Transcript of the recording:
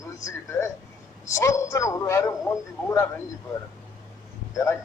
மிதிச்சுக்கிட்டு சொத்துன்னு விடுவாரு, மூந்தி பூரா வெங்கி போயிரு. எனக்கு.